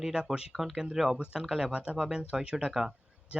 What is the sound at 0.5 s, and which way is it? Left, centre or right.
Speech, centre.